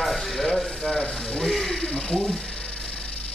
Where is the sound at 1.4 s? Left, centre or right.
Centre.